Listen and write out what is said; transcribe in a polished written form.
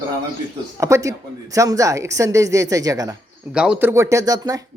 राहणार तिथंच. आपण ती समजा एक संदेश द्यायचा आहे जगाला, गाव तर गोठ्यात जात नाही.